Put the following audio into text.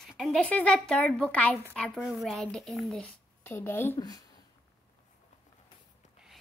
And this is the third book I've ever read in this today.